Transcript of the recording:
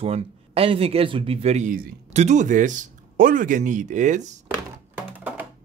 One. Anything else will be very easy. To do this, all we're gonna need is